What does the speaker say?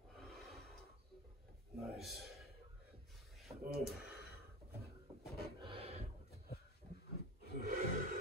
Nice. Oh.